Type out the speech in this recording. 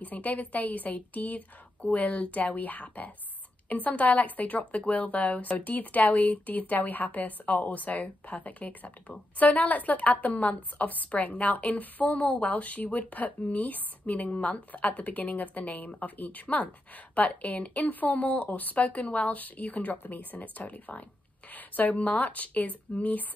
St. David's Day, you say Dydd Gŵyl Dewi Hapus. In some dialects, they drop the Gwyl though, so Dydd Dewi, Dydd Dewi Hapus are also perfectly acceptable. So now let's look at the months of spring. Now in formal Welsh, you would put mis, meaning month, at the beginning of the name of each month. But in informal or spoken Welsh, you can drop the mis and it's totally fine. So March is mis.